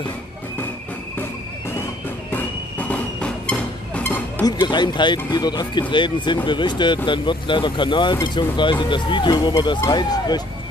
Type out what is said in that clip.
Ungereimtheiten, die dort aufgetreten sind, berichtet, dann wird leider Kanal bzw. das Video, wo man das reinspricht,